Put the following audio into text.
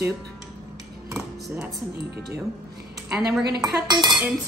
So that's something you could do. And then we're gonna cut this into